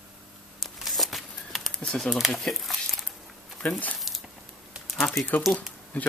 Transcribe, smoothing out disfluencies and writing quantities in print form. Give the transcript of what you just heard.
This is a lovely kitsch print. Happy couple.